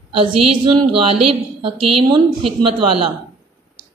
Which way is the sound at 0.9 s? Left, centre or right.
Right.